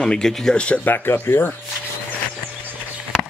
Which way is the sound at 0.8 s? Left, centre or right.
Left.